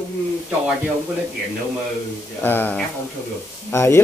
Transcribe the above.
Cho chứ ông có lấy tiền đâu mà ép ông sao được. À, ý.